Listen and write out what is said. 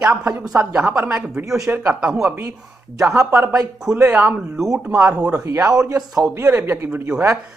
आप भाइयों के साथ यहां पर मैं एक वीडियो शेयर करता हूं अभी, जहां पर भाई खुलेआम लूट मार हो रही है और ये सऊदी अरेबिया की वीडियो है।